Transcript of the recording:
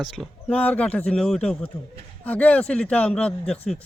আসলো? না, আর ঘাট আছিল না, ওইটাও প্রথম। আগে আছিল, এটা আমরা দেখছি।